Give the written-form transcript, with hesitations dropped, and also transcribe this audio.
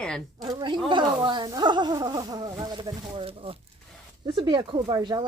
A rainbow one. Oh, that would have been horrible. This would be a cool Bargello